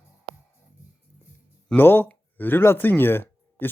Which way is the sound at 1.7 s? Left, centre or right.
Left.